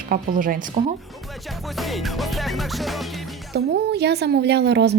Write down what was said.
Положинського. Тому я замовляла розмір.